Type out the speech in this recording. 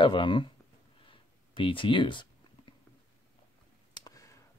BTUs.